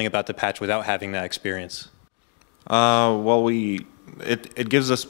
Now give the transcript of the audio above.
About the patch without having that experience? Well, it gives us